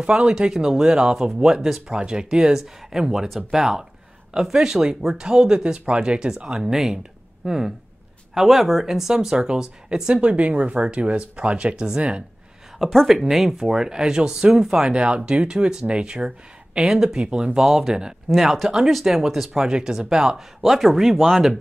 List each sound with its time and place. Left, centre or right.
0.0 s speech: centre
6.6 s speech: centre
12.7 s speech: centre